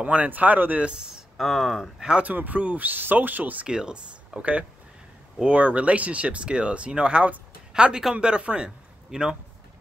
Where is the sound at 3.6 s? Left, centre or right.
Centre.